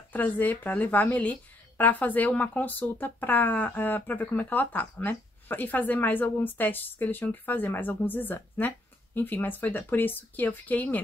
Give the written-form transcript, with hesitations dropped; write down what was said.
Trazer, pra levar a Meli pra fazer uma consulta pra ver como é que ela tava, né? E fazer mais alguns testes que eles tinham que fazer, mais alguns exames, né? Enfim, mas foi por isso que eu fiquei menos.